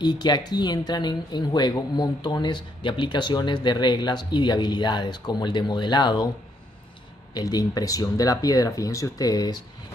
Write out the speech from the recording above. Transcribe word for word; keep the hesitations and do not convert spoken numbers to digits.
Y que aquí entran en, en juego montones de aplicaciones, de reglas y de habilidades, como el de modelado, el de impresión de la piedra, fíjense ustedes.